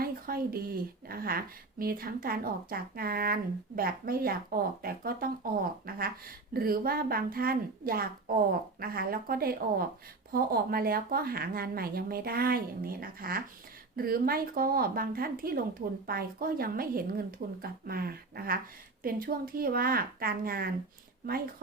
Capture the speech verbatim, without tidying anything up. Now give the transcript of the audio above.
ไม่ค่อยดีนะคะ มีทั้งการออกจากงานแบบไม่อยากออกแต่ก็ต้องออกนะคะ หรือว่าบางท่านอยากออกนะคะ แล้วก็ได้ออก พอออกมาแล้วก็หางานใหม่ยังไม่ได้อย่างนี้นะคะ หรือไม่ก็บางท่านที่ลงทุนไปก็ยังไม่เห็นเงินทุนกลับมานะคะ เป็นช่วงที่ว่าการงานไม่ค่อย